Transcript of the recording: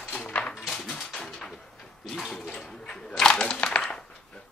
Три всего. Три всего. Так, дальше.